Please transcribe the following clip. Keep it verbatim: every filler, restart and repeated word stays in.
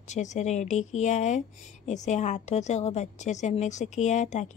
अच्छे से रेडी किया है। इसे हाथों से खूब अच्छे से मिक्स किया है ताकि।